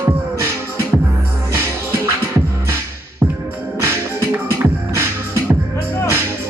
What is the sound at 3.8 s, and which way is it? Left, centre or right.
Music, right.